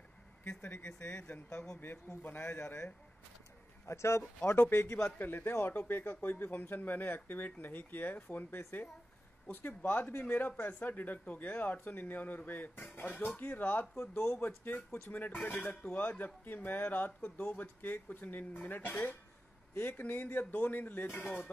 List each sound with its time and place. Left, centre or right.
0.4 s speech: left
3.8 s speech: left
4.2 s speech: centre
4.6 s speech: left